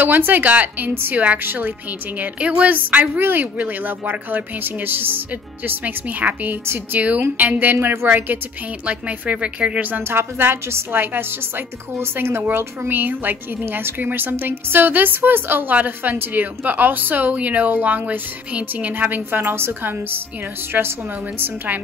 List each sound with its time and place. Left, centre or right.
0.0 s speech: right
1.4 s a woman's voice: right
2.1 s speech: right
7.5 s a woman's voice: right
8.8 s a woman's voice: right
10.0 s a woman's voice: right
12.5 s a woman's voice: right
15.7 s speech: right